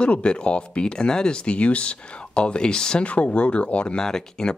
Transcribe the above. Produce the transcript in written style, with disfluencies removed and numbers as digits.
Little bit offbeat, and that is the use of a central rotor automatic in a